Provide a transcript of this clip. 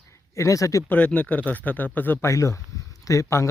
येण्यासाठी प्रयत्न करत असतात. आपण जर पाहिलं तर हे पांगा.